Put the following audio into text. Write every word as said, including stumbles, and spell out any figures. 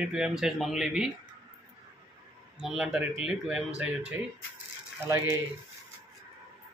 Two MM size మనులు ఇవి, మనులు అంటారు వీటిని. టూ ఎంఎం సైజ్ వచ్చాయి. అలాగే.